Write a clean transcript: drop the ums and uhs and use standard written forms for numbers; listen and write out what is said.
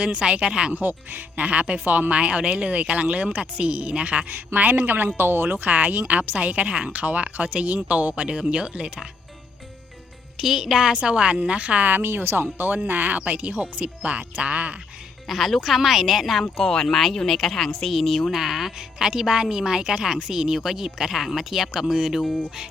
ขึ้นไซส์กระถาง6นะคะ ไปฟอร์มไม้เอาได้เลยกำลังเริ่มกัดสีนะคะ ไม้มันกำลังโตลูกค้ายิ่ง up size กระถางเขาอะเขาจะยิ่งโตกว่าเดิมเยอะเลยจ้ะ ธิดาสวรรค์นะคะ มีอยู่ 2 ต้นนะ เอาไปที่ 60 บาทจ้า นะคะ ลูกค้าใหม่แนะนำก่อนไม้อยู่ในกระถาง 4 นิ้วนะ ถ้าที่บ้านมีไม้กระถาง 4 นิ้วก็หยิบกระถางมาเทียบกับมือดู